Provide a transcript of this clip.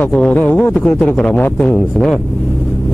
こうね、動いてくれてるから回ってるんですね。